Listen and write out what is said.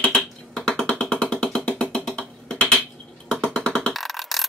(no speech)